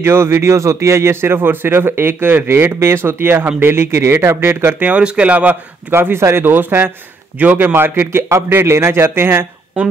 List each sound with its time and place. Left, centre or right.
0.0 s speech: right
4.8 s speech: centre
5.9 s speech: right